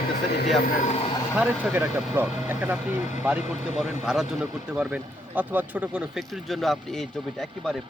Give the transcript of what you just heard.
এটি আপনার 6.5 একটা প্লট। এখানে আপনি বাড়ি করতে পারবেন, ভাড়ার জন্য করতে পারবেন, অথবা ছোট কোনো ফ্যাক্টরির জন্য আপনি এই জমিটা একেবারে।